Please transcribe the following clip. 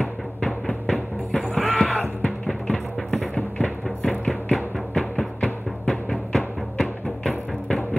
(no speech)